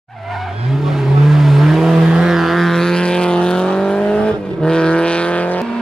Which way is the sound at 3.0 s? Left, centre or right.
Left.